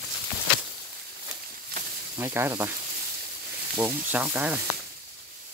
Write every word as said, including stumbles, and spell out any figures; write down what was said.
Mấy cái rồi ta? Bốn, sáu cái rồi.